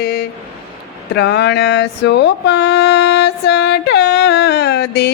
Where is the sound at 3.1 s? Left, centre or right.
Left.